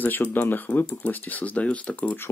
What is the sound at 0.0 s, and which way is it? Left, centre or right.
Speech, left.